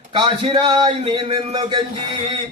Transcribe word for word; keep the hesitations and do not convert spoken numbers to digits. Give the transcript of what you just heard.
കാശിനായി നീ നിന്നു കെഞ്ചി.